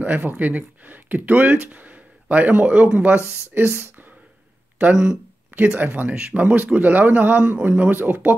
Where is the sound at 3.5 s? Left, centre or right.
Right.